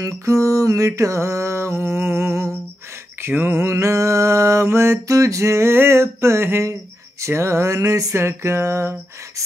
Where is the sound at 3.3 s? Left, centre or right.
Right.